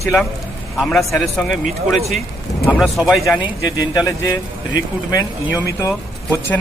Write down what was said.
ছিলাম, আমরা স্যারের সঙ্গে মিট করেছি। আমরা সবাই জানি যে ডেন্টালের যে রিক্রুটমেন্ট নিয়মিত হচ্ছে।